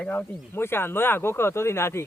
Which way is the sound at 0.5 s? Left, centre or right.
Left.